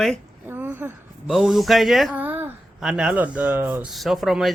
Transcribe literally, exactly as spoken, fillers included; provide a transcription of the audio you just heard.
ભાઈ, બહુ દુખાય છે. આને હાલો સોફ્રોમાઇ.